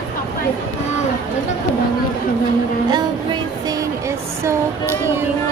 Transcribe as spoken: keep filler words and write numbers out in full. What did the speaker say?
Everything is so cute.